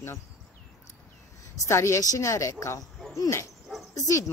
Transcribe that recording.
Starješina je rekao: Ne, zid.